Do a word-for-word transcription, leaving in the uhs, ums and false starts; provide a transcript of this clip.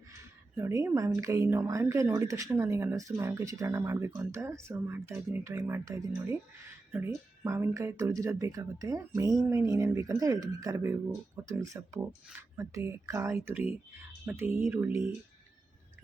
ನೋಡಿ ಮಾವಿನಕಾಯಿ, ಇನ್ನು ಮಾವಿನಕಾಯಿ ನೋಡಿದ ತಕ್ಷಣ ನನಗೆ ಅನ್ನಿಸ್ತು ಮಾವಿನಕಾಯಿ ಚಿತ್ರಾನ್ನ ಮಾಡಬೇಕು ಅಂತ. ಸೊ ಮಾಡ್ತಾಯಿದ್ದೀನಿ, ಟ್ರೈ ಮಾಡ್ತಾಯಿದ್ದೀನಿ ನೋಡಿ. ನೋಡಿ ಮಾವಿನಕಾಯಿ ತುರಿದಿರೋದು ಬೇಕಾಗುತ್ತೆ. ಮೇಯ್ನ್ ಮೇಯ್ನ್ ಏನೇನು ಬೇಕಂತ ಹೇಳ್ತೀನಿ. ಕರಿಬೇವು, ಕೊತ್ತಂಬರಿ ಸೊಪ್ಪು, ಮತ್ತು ಕಾಯಿ ತುರಿ, ಮತ್ತು ಈರುಳ್ಳಿ.